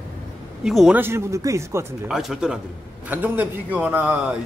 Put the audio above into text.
이거 원하시는 분들 꽤 있을 것 같은데요? 아니, 절대로 안 드립니다. 단종된 피규어나.